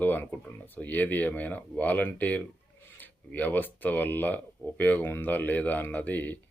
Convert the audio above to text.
అనుకుంటున్నాను. సో ఏది ఏమైనా వాలంటీర్ వ్యవస్థ వల్ల ఉపయోగం ఉందా లేదా అన్నది.